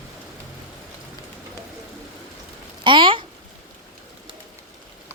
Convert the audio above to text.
ഏ?